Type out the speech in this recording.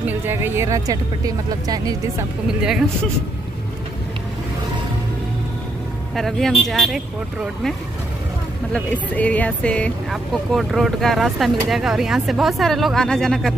मिल जाएगा। ये रहा चटपटी, मतलब चाइनीज डिश आपको मिल जाएगा। और अभी हम जा रहे हैं कोर्ट रोड में, मतलब इस एरिया से आपको कोर्ट रोड का रास्ता मिल जाएगा और यहाँ से बहुत सारे लोग आना जाना करते।